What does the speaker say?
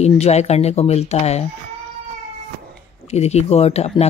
Enjoy करने को मिलता है। ये देखिए गोट अपना।